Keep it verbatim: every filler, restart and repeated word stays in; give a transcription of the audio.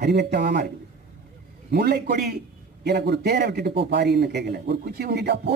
அறிவெட்டமா இருக்குது. முல்லைக்கொடி எனக்கு ஒரு தேரை விட்டுட்டு போ பாரின்னு கேட்கல, ஒரு குச்சி உண்டிட்டா போ.